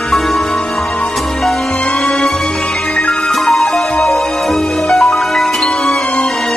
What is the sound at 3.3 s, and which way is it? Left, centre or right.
Music, centre.